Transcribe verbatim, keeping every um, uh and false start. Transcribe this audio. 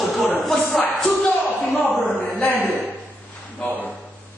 Got a first flight, took off in Auburn and landed in Auburn.